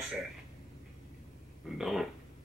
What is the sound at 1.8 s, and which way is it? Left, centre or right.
Speech, centre.